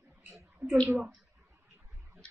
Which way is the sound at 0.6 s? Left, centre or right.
Right.